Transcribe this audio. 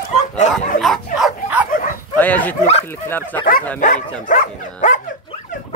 ها هي ميتة. هيا جيت نوكل الكلاب تلاقيتها ميتة مسكينة.